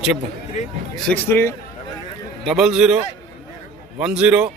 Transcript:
చెప్పు. 630010.